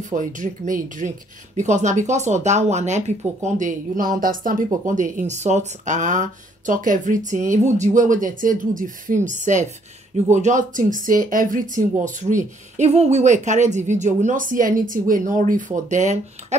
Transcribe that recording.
For a drink, make e drink, because na because of that one na people come dey, you know, understand, people come dey insult her, talk everything. Even the way wey dem take do the film sef, you go just think say everything was real. Even we wey carry the video, we no see anything wey no real for them.